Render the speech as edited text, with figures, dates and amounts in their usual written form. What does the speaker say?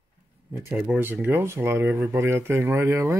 Okay, boys and girls, hello to everybody out there in Radio Land.